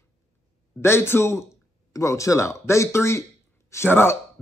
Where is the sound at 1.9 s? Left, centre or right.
Left.